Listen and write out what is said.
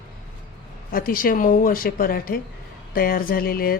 अतिशय मऊ असे पराठे तयार झालेले आहेत.